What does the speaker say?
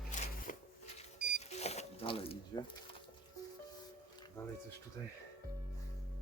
Dalej idzie. Dalej coś tutaj.